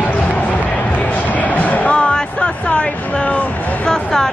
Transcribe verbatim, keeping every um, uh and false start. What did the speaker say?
Oh, I'm so sorry, Blue. So sorry.